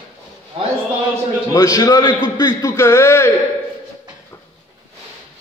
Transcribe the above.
Айде, ставайте вече. Машина ли купих тука, ей?